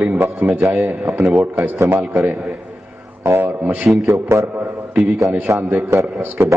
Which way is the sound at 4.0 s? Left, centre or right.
Right.